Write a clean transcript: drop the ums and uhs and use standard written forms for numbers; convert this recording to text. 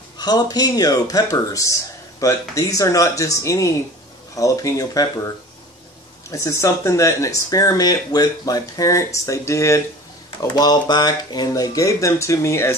Jalapeno peppers, but these are not just any jalapeno pepper. This is something that an experiment with my parents they did a while back, and they gave them to me as